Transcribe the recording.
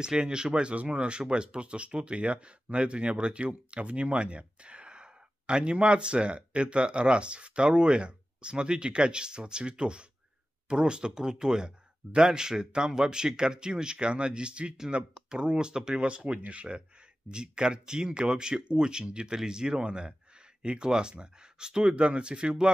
Если я не ошибаюсь, возможно, ошибаюсь, просто что-то я на это не обратил внимания. Анимация — это раз. Второе, смотрите качество цветов. Просто крутое. Дальше там вообще картиночка, она действительно просто превосходнейшая. Картинка вообще очень детализированная и классная. Стоит данный циферблат.